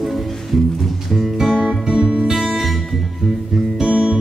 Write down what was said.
(no speech)